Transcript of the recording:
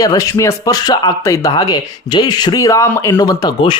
ರಶ್ಮಿಯ ಸ್ಪರ್ಶ ಆಗ್ತಾ ಇದ್ದ ಹಾಗೆ ಜೈ ಶ್ರೀರಾಮ್ ಎನ್ನುವಂತ ಘೋಷ.